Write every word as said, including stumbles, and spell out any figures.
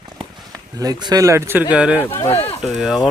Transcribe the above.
Leg சைடில் அடிச்சிருக்காரு, but எவ்வளோ.